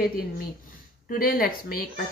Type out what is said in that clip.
Faith in me. Today let's make.